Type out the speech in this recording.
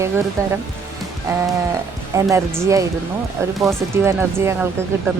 ഒരു തരം എനർജി ആയിരുന്നു. ഒരു പോസിറ്റീവ് എനർജി ഞങ്ങൾക്ക് കിട്ടുന്ന.